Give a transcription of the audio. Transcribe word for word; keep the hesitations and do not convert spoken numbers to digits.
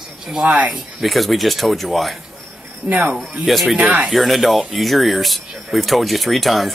Why? Because we just told you why. No, you did Yes, we did. not. You're an adult. Use your ears. We've told you three times.